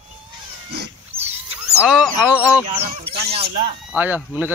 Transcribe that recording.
आओ, आओ, आओ। यार, फुरकान यहाँ आवला। आजा, मैंने।